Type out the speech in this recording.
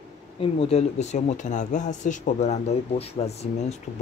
این مدل بسیار متنوع هستش، با برندهای بوش و زیمنس تو.